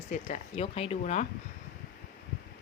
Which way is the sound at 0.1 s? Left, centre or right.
Left.